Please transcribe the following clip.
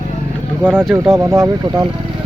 ঢুকানো আছে, ওটাও বাঁধা হবে। টোটাল।